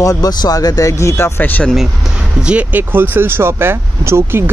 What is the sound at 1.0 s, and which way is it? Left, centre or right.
Speech, left.